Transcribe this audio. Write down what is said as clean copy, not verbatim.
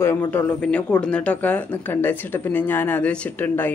കോഴിമുട്ടുള്ളൂ. പിന്നെ കൊടുന്നിട്ടൊക്കെ നിൽക്കണ്ട വെച്ചിട്ട് പിന്നെ ഞാനത് വെച്ചിട്ടുണ്ടായി.